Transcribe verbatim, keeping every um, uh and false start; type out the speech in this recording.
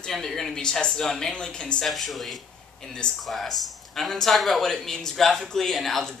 Theorem that you're going to be tested on mainly conceptually in this class. And I'm going to talk about what it means graphically and algebraically.